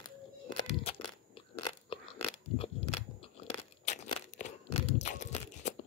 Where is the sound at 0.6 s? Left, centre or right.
Left.